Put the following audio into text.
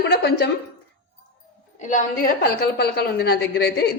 కూడా కొంచెం ఇలా ఉంది కదా, పలకలు పలకలు ఉంది నా దగ్గర అయితే.